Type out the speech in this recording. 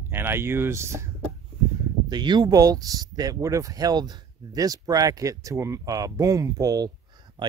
And I used the U-bolts that would have held this bracket to a boom pole. I